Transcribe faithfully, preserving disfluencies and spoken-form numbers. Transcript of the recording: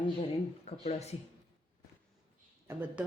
ભરીને કપડાં છે આ બધા.